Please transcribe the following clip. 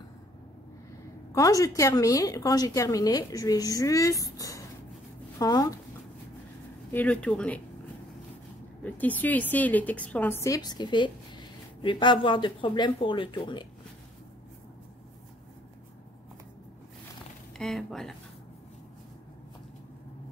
Quand j'ai terminé, je vais juste prendre et le tourner. Le tissu ici, il est expansible, ce qui fait je vais pas avoir de problème pour le tourner. Et voilà.